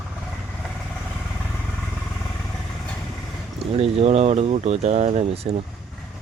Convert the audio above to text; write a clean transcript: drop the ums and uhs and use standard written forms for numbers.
ನೋಡಿ, ಜೋಳ ಹೊಡೆದ್ಬಿಟ್ಟು ಹೋಗ್ತಾ ಇದೆ ಮಿಷಿನು.